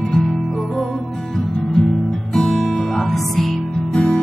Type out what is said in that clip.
Ooh, we're all the same.